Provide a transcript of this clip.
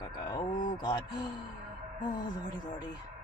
Oh god. Oh lordy lordy.